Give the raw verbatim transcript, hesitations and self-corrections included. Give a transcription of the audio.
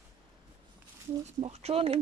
Das macht schon.